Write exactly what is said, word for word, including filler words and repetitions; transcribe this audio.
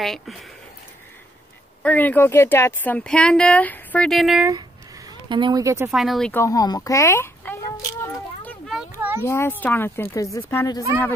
Right. We're gonna go get Dad some panda for dinner, and then we get to finally go home, okay? Yes, Jonathan, because this panda doesn't have a